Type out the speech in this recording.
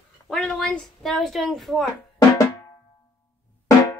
One of the ones that I was doing before.